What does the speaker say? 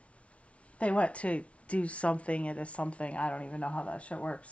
They went to do something at a something. I don't even know how that shit works.